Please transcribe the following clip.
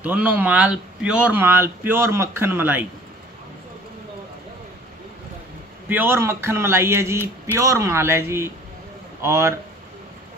दोनों माल प्योर माल, प्योर मक्खन मलाई, प्योर मक्खन मलाई है जी, प्योर माल है जी। और।